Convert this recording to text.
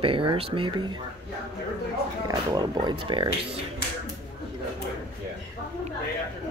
Bears, maybe? Yeah, the little Boyd's Bears.